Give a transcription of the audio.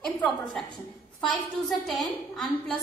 Improper fraction. 5 2s are 10 and plus